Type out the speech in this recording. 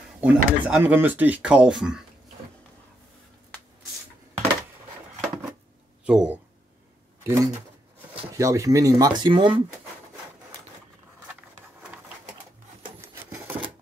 Und alles andere müsste ich kaufen. So, hier habe ich Mini Maximum.